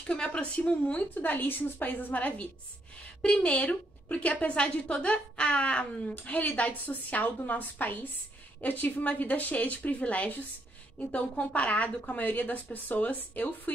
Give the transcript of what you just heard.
Que eu me aproximo muito da Alice nos Países das Maravilhas. Primeiro, porque apesar de toda a realidade social do nosso país, eu tive uma vida cheia de privilégios. Então, comparado com a maioria das pessoas, eu fui